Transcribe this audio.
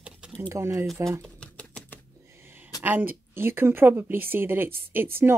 And gone over. And you can probably see that it's